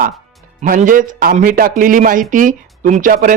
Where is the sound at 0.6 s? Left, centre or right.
Right.